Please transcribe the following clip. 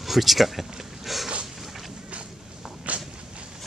មួយឆ្កែ។